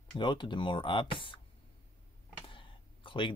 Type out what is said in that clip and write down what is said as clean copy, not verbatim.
Go to the More Apps, click